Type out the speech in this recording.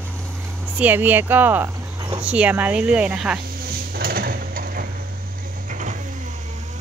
เสียเวียก็เคลียร์มาเรื่อยๆนะคะ